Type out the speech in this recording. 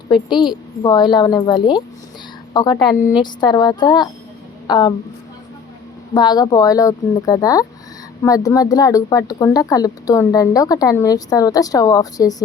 పెట్టి బాయిల్ అవనివ్వాలి. ఒక 10 మినిట్స్ తర్వాత బాగా బాయిల్ అవుతుంది కదా, మధ్య మధ్యలో అడుగు పట్టకుండా కలుపుతూ ఉండండి. ఒక 10 మినిట్స్ తర్వాత స్టవ్ ఆఫ్ చేసి.